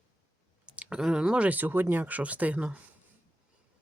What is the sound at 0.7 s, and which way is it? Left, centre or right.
Clicking, right.